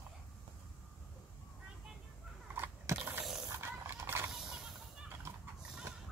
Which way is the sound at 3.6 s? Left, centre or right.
Right.